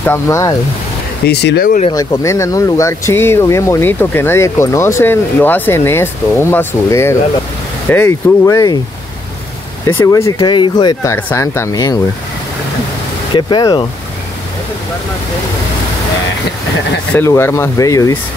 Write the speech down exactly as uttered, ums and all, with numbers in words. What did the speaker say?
Está mal. Y si luego les recomiendan un lugar chido, bien bonito, que nadie conocen, lo hacen esto, un basurero. Ey, tú, güey. Ese güey se cree hijo de Tarzán también, güey. ¿Qué pedo? Es el lugar más bello. Es el lugar más bello, dice.